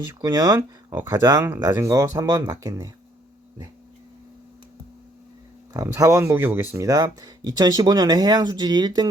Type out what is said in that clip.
2019년 가장 낮은 거 3번 맞겠네요. 네. 다음 4번 보기 보겠습니다. 2015년에 해양수질이 1등.